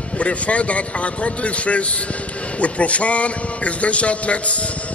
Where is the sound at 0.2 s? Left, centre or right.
Left.